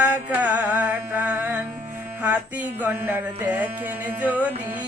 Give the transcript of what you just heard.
কাটান। হাতি গন্ডার দেখেন যদি।